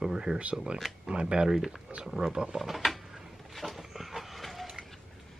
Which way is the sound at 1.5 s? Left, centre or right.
Centre.